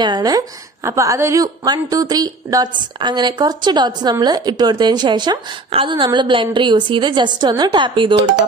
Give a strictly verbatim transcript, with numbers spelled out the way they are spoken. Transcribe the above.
ആണ്. അപ്പൊ അതൊരു one two three dots, അങ്ങനെ കുറച്ച് ഡോട്ട്സ് നമ്മൾ ഇട്ട് കൊടുത്തതിന് ശേഷം അത് നമ്മൾ ബ്ലെൻഡർ യൂസ് ചെയ്ത് ജസ്റ്റ് ഒന്ന് ടാപ്പ് ചെയ്ത് കൊടുത്തു.